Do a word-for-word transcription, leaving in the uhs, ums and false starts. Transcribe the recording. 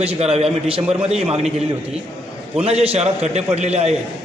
कशी करावी? आम्ही डिसेंबरमध्ये ही मागणी केलेली होती. पुन्हा जे शहरात खड्डे पडलेले आहेत.